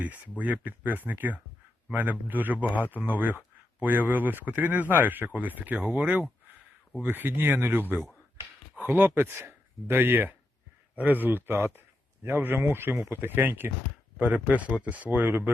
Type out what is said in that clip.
Бо є підписники, в мене дуже багато нових появилось, котрі не знають, що я колись таке говорив. У вихідні я не любив. Хлопець дає результат. Я вже мушу йому потихеньки переписувати свою любиму.